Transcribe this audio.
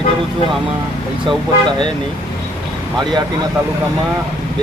કરું છું. આમાં પૈસા ઉપડતા હે નહીં. માળિયાહાટીના તાલુકામાં.